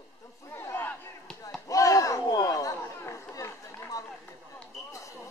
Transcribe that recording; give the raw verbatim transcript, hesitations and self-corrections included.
Там суддя.